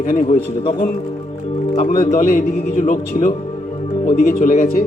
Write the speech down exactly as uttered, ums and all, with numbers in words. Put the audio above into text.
এখানে হয়েছিল। তখন আপনাদের দলে এদিকে কিছু লোক ছিল, ওদিকে চলে গেছে।